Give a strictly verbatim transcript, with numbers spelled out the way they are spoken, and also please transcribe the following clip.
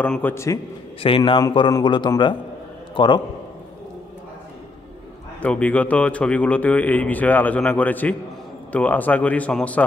করছি, সেই নামকরণগুলো তোমরা করো। তো বিগত ছবিগুলোতেও এই বিষয়ে আলোচনা করেছি, তো আশা করি সমস্যা।